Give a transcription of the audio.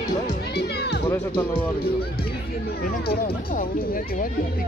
Por eso están los árbitros. Pero no han cobrado nada, boludo, mirá que varios.